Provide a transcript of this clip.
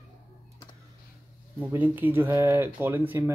Mobilink की जो है कॉलिंग सिम है।